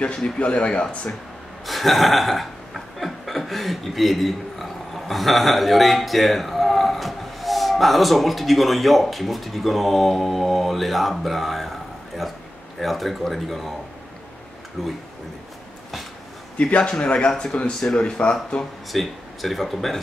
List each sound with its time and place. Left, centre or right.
0.4 s speech: left
1.7 s a sound: centre
12.2 s speech: centre
14.8 s speech: centre
16.5 s speech: left
18.9 s speech: centre